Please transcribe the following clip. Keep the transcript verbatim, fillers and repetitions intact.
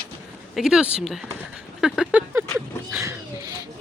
E gidiyoruz şimdi.